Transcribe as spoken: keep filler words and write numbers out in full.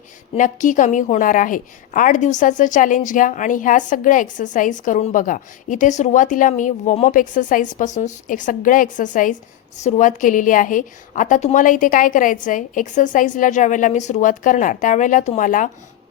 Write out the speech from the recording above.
नक्की कमी होणार आहे. आठ दिवसाचं चॅलेंज घ्या आणि ह्या सगळ्या एक्सरसाइज करून बघा. इथे सुरुवातीला मी वॉर्मअप एक्सरसाइजपासून एक सगळ्या एक्सरसाइज सुरुवात केलेली आहे. आता तुम्हाला इथे काय करायचं आहे, एक्सरसाइजला ज्यावेळेला मी सुरुवात करणार त्यावेळेला तुम्हाला.